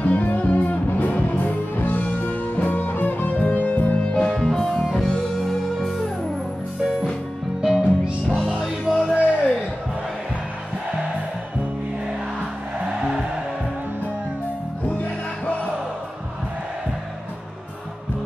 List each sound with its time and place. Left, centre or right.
0.0 s music: left
4.1 s music: centre
7.6 s music: centre
9.1 s music: right